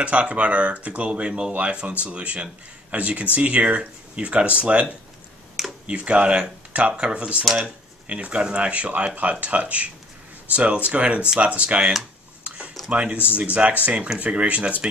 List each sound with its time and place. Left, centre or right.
0.0 s speech: right
5.9 s speech: centre
12.4 s a sound: centre
12.9 s speech: right